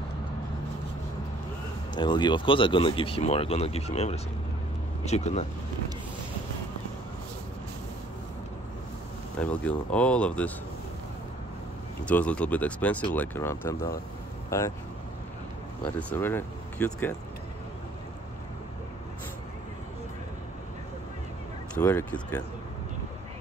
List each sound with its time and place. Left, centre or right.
2.0 s speech: centre
9.4 s speech: centre
12.0 s speech: centre
16.0 s speech: centre
21.7 s speech: centre